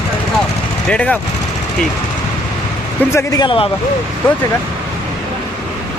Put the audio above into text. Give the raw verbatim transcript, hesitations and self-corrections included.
रेडगाव. ठीक. तुमचा किती गेला बाबा? तोच आहे का?